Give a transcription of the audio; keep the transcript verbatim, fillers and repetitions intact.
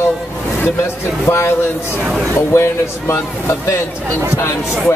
Domestic Violence Awareness Month event in Times Square.